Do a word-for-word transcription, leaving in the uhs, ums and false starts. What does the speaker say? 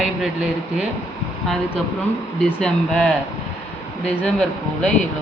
ஹைப்ரிட்டில் இருக்குது. அதுக்கப்புறம் December December பூவில் இவ்வளோ.